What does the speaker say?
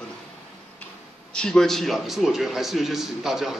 气归气啦，可是我觉得还是有一些事情大家还。